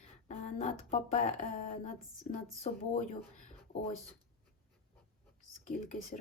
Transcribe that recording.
над собою. Ось скільки.